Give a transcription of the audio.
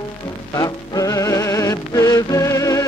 Parfait baiser.